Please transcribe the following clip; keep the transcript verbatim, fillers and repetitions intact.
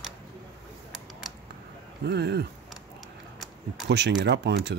Oh, yeah. I'm pushing it up onto